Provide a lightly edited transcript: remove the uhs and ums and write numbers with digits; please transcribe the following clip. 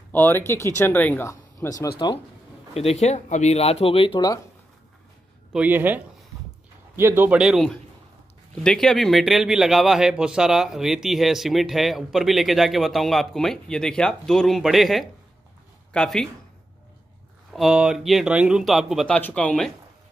और एक ये किचन रहेगा, मैं समझता हूँ। ये देखिए अभी रात हो गई थोड़ा, तो ये है, ये दो बड़े रूम है। तो देखिए अभी मटेरियल भी लगा हुआ है बहुत सारा, रेती है, सीमेंट है, ऊपर भी लेके जाके बताऊंगा आपको मैं। ये देखिए आप, दो रूम बड़े हैं काफ़ी, और ये ड्राइंग रूम तो आपको बता चुका हूँ मैं।